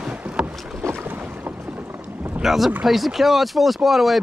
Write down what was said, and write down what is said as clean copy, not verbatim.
That's a piece of oh, it's full of spider web.